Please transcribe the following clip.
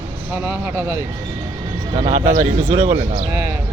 থানা হাটহাজারী। থানা হাটহাজারী, একটু জোরে বলেন। হ্যাঁ।